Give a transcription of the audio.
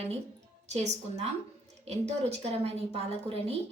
చేసుకుందాం. ఎంతో రుచికరమైన ఈ పాలకూరని.